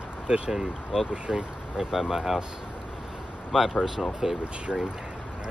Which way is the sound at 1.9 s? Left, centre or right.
Centre.